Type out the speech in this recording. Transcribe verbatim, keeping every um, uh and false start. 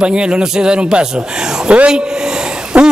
Pañuelo, no sé dar un paso. Hoy.